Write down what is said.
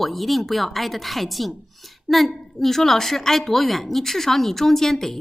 一定不要挨得太近。那你说老师挨多远？你至少你中间得。